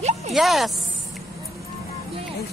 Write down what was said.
Yes.